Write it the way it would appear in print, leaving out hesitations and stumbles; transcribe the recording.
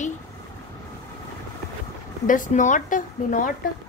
Does not, do not.